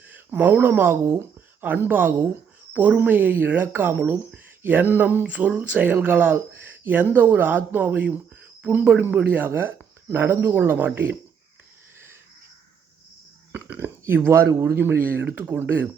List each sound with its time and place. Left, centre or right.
0.3 s speech: right
5.2 s speech: centre
13.5 s a sound: right
14.0 s speech: right